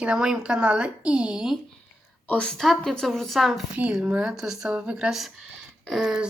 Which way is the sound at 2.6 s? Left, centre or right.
Centre.